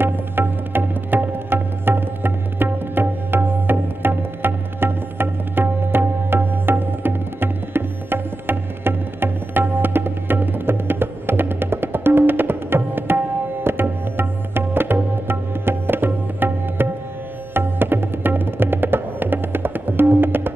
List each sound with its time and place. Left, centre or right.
0.0 s music: right
13.7 s tabla: right
17.6 s music: right